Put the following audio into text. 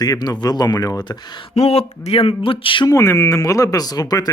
Потрібно виломлювати. Ну от я, ну чому не могли би зробити?